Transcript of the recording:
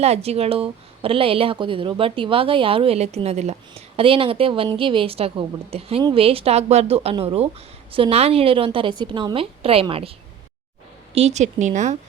ಅಜ್ಜಿಗಳು ಅವರೆಲ್ಲ ಎಲೆ ಹಾಕೋತಿದ್ರು. ಬಟ್ ಇವಾಗ ಯಾರೂ ಎಲೆ ತಿನ್ನೋದಿಲ್ಲ. ಅದೇನಾಗುತ್ತೆ, ಒಣಗಿ ವೇಸ್ಟಾಗಿ ಹೋಗ್ಬಿಡುತ್ತೆ. ಹಂಗೆ ವೇಸ್ಟ್ ಆಗಬಾರ್ದು ಅನ್ನೋರು ಸೊ ನಾನು ಹೇಳಿರುವಂಥ ರೆಸಿಪಿನ ಒಮ್ಮೆ ಟ್ರೈ ಮಾಡಿ. ಈ ಚಟ್ನಿನ.